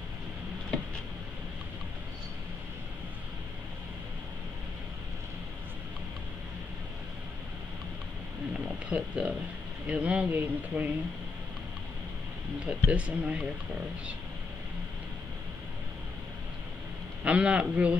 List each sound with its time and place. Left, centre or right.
8.9 s speech: centre
12.6 s speech: centre
17.2 s speech: centre